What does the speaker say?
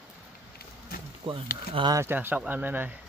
Chả sọc ăn đây này.